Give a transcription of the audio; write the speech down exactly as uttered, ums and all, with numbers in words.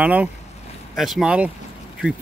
S model, three.